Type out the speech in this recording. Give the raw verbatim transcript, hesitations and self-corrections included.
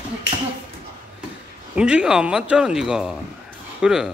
움직임 안 맞잖아, 니가. 그래.